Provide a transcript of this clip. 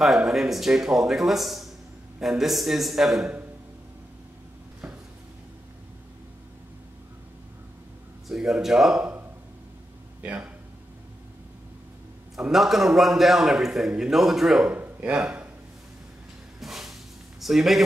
Hi, my name is J. Paul Nicholas, and this is Evan. So you got a job? Yeah. I'm not gonna run down everything. You know the drill. Yeah. So you make